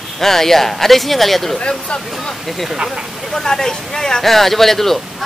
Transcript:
Nah, ya, ada isinya nggak, lihat dulu. Saya rusak di rumah. Ini kok ada isinya ya? Nah, coba lihat dulu.